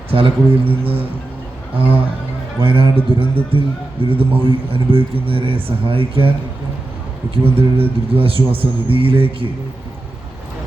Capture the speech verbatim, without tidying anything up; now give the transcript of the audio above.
ചാലക്കുടിയിൽ നിന്ന് ആ വയനാട് ദുരന്തത്തിൽ ദുരിതം അനുഭവിക്കുന്നവരെ സഹായിക്കാൻ മുഖ്യമന്ത്രിയുടെ ദുരിതാശ്വാസ നിധിയിലേക്ക്.